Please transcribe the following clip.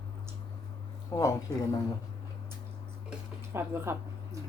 พวกของขี่กันมัน ครับอยู่ครับ